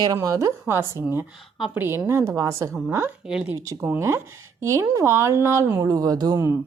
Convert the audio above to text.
நேரமாவது வாசிங்க. அப்படி என்ன அந்த வாசகம்னா எழுதி வச்சுக்கோங்க. என் வாழ்நாள் முழுவதும்.